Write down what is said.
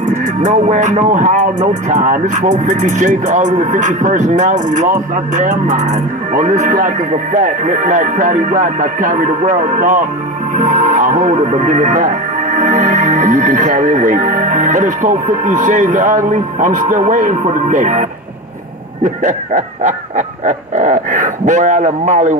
Nowhere, no how, no time. This 450 shades of ugly with 50 personalities, we lost our damn mind. On this track is a fact, Mick Mac, Patty Whack, I carry the world, dog. I hold it, but give it back. And you can carry it weight. But it's called 50 Shades of Ugly, I'm still waiting for the date. Boy, I done molly.